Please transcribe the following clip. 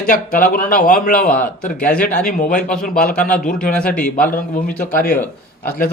त्यांच्या कलागुणांना वाव मिळावा तर गॅझेट आणि मोबाईलपासून बालकांना दूर ठेवण्यासाठी बालरंगभूमीचं कार्य असल्याचं.